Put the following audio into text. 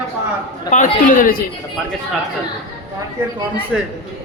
Park তুলে ধরেছে। পার্কের স্ট্রাকচার, পার্কের কনসেপ্ট।